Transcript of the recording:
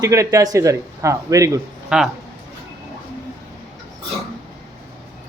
तिकडे त्या शेजारी. हां, व्हेरी गुड. हां.